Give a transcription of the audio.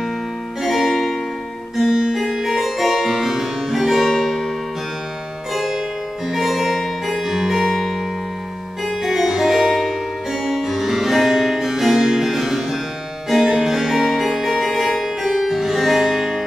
(no speech)